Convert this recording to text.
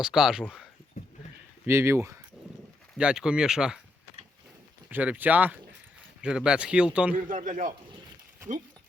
Розкажу. Вивів дядько Міша жеребця, жеребець Хілтон.